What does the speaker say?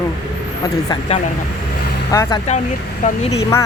มาถึงศาลเจ้าแล้วนะครับ ศาลเจ้านี้ตอนนี้ดีมาก